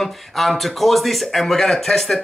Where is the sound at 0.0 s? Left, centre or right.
Centre.